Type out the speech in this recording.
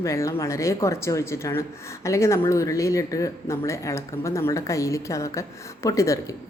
വെള്ളം വളരെ കുറച്ച് ഒഴിച്ചിട്ടാണ്, അല്ലെങ്കിൽ നമ്മൾ ഉരുളിയിലിട്ട് നമ്മൾ ഇളക്കുമ്പോൾ നമ്മുടെ കയ്യിലേക്ക് അതൊക്കെ പൊട്ടിത്തെറിക്കും.